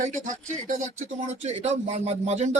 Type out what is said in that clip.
শাড়িটা থাকছে, এটা যাচ্ছে তোমার হচ্ছে, এটা মাজেন্ডা।